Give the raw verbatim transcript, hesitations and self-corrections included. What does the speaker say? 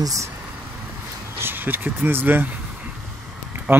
Şirketinizle.